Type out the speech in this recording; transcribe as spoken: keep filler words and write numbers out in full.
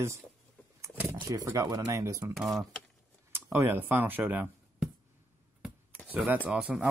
Actually, I forgot what I named this one. Uh, oh yeah, the Final Showdown. So that's awesome. I